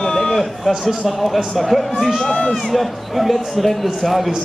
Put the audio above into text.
Länge, das muss man auch erstmal können. Sie schaffen es hier im letzten Rennen des Tages.